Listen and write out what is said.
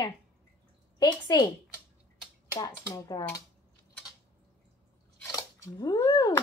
Pixie. That's my girl. Woo!